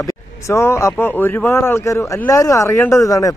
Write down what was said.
So അപ്പോൾ ഒരുപാട് ആൾക്കാർ എല്ലാവരും അറിയേണ്ടത് ഇതാണ്.